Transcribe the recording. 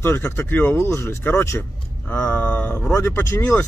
Тоже как-то криво выложились. Короче, вроде починилось.